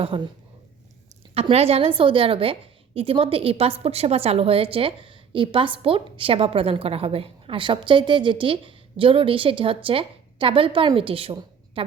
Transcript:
হন। আপনারা জানেন, সৌদি আরবে ইতিমধ্যে ই-পাসপোর্ট সেবা চালু হয়েছে, ই-পাসপোর্ট সেবা প্রদান করা হবে। আর সবচাইতে যেটি জরুরি সেটি হচ্ছে travel permit issue.